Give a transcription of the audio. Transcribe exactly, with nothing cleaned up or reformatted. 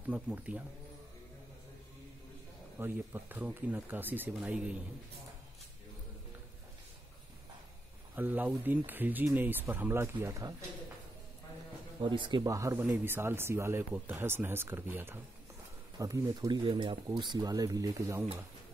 मूर्तियाँ और ये पत्थरों की नक्काशी से बनाई गई हैं। अलाउद्दीन खिलजी ने इस पर हमला किया था और इसके बाहर बने विशाल शिवालय को तहस नहस कर दिया था। अभी मैं थोड़ी देर में आपको उस शिवालय भी लेके जाऊंगा।